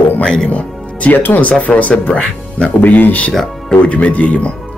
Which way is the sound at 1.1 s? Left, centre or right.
Left.